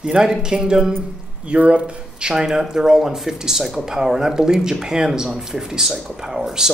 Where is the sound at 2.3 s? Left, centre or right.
Centre.